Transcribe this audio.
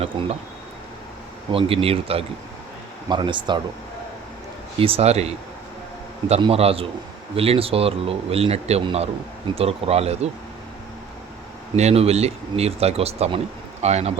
వినకుండా వంగి నీరు తాగి మరణిస్తాడు. ఈసారి ధర్మరాజు వెళ్ళిన సోదరులు వెళ్ళినట్టే ఉన్నారు, ఇంతవరకు రాలేదు, నేను వెళ్ళి నీరు తాగి వస్తామని ఆయన.